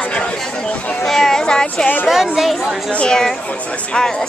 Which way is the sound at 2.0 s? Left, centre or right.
Centre.